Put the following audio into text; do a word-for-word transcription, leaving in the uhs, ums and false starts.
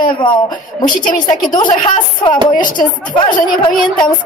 Musicie mieć takie duże hasła, bo jeszcze z twarzy nie pamiętam.